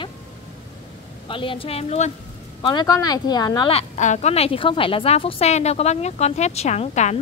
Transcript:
Gọi liền cho em luôn. Còn cái con này thì nó lại con này thì không phải là dao phúc sen đâu các bác nhé, con thép trắng cán.